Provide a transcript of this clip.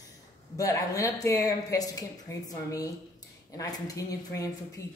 But I went up there and Pastor Kent prayed for me, and I continued praying for people.